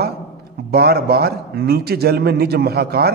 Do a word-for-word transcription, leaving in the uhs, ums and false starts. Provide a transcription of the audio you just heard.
बार बार, नीचे जल में निज महाकार।